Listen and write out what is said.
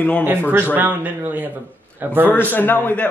Normal for Drake. Chris Brown didn't really have a verse, and not only that,